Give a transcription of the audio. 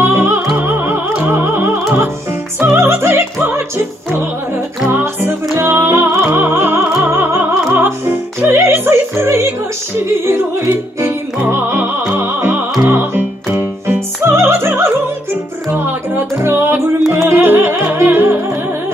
Să te calce fără ca să vrea și să-i frigă șirul inima, să te arunc în prag, dragul meu.